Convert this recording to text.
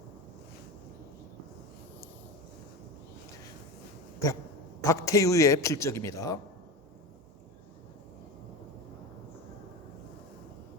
박태유의 필적입니다.